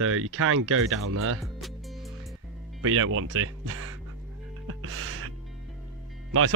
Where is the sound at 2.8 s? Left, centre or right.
Right.